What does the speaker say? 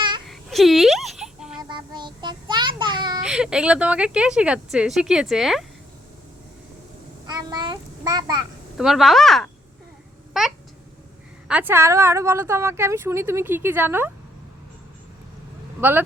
কি? তোমার বাবা একটা চাঁদা। এগুলো তোমাকে কে শিখাচ্ছে, শিখিয়েছে? আমার বাবা। তোমার বাবা? প্যাট। আচ্ছা, আরো আরো বলো তো আমাকে, আমি শুনি তুমি কি কি জানো বলো।